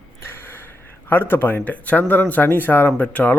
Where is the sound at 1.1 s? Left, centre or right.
Left.